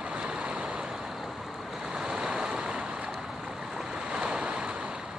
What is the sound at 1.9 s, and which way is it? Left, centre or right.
Vehicle, centre.